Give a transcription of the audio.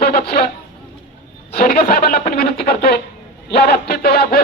पक्ष शेडगे साहेबांना पण विनंती करतोय या बाबतीत या.